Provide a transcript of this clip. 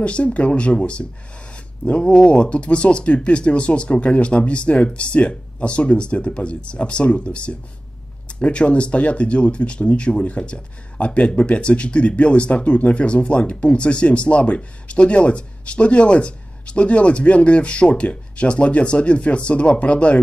H7, король G8. Вот, тут Высоцкий, песни Высоцкого, конечно, объясняют все особенности этой позиции. Абсолютно все. И черные стоят и делают вид, что ничего не хотят. Опять b5, c4, белые стартуют на ферзевом фланге. Пункт c7 слабый. Что делать? Что делать? Что делать? Венгрия в шоке. Сейчас ладья c1, ферзь c2, продавим.